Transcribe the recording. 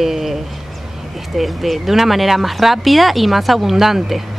De una manera más rápida y más abundante.